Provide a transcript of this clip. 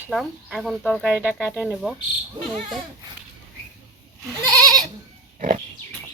আসলাম, এখন তরকারিটা কাটে নেব। এই যে।